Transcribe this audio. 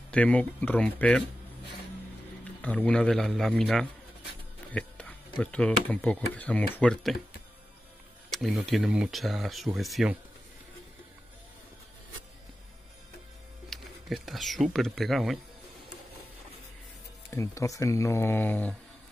Temo romper alguna de las láminas esta. Pues esto tampoco es que sea muy fuerte y no tiene mucha sujeción. Que está súper pegado, ¿eh? Entonces no.